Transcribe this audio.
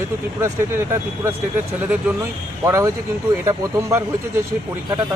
যেহেতু ত্রিপুরা স্টেটের, এটা ত্রিপুরা স্টেটের ছেলেদের জন্যই করা হয়েছে, কিন্তু এটা প্রথমবার হয়েছে যে সেই পরীক্ষাটা।